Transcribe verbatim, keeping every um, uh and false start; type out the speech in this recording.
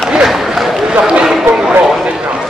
Yes, there's a ping pong ball on the ground.